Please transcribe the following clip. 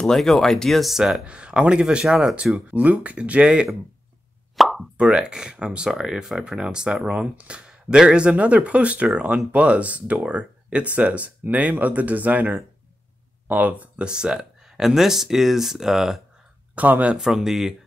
LEGO Ideas set. I want to give a shout out to Luke J. Breck. I'm sorry if I pronounced that wrong. There is another poster on Buzz door. It says, name of the designer of the set. And this is a comment from the